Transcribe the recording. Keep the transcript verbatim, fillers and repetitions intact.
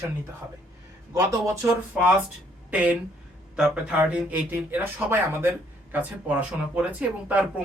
নিতে হবে। গত বছর ফার্স্ট টেন, তারপরে থার্টিন, এইটিন, এরা সবাই আমাদের কাছে পড়াশোনা করেছে এবং তার।